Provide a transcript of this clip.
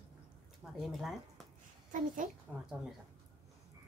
म त यही मिठो लाग्यो। चमिच है। अँ, चौमिन छ।